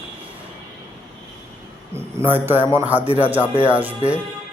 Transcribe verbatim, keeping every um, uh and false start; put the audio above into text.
নয়তো এমন হাদিরা যাবে আসবে।